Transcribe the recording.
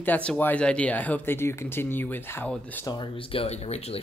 That's a wise idea. I hope they do continue with how the story was going originally.